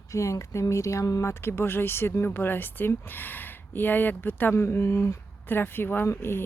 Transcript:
Piękny Miriam, Matki Bożej Siedmiu Boleści. Ja jakby tam trafiłam.